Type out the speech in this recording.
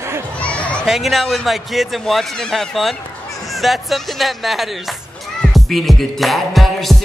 Hanging out with my kids and watching them have fun, that's something that matters. Being a good dad matters to